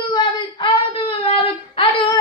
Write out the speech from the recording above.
Rabbit, I do a rabbit, I do.